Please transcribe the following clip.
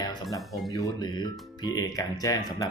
สำหรับ Home Use หรือ PA กลางแจ้งสำหรับ